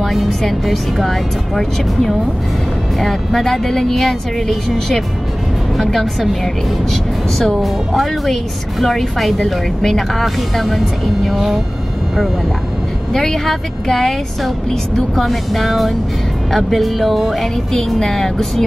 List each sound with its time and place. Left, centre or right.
0.0 s a woman's voice: centre
3.9 s a woman's voice: centre
6.4 s a woman's voice: centre
11.3 s speech: centre
13.1 s speech: centre
15.2 s a woman's voice: centre
17.9 s speech: centre